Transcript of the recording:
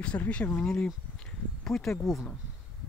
W serwisie wymienili płytę główną.